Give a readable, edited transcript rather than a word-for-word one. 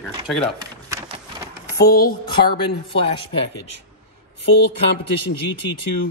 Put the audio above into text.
Check it out. Full carbon flash package. Full competition GT2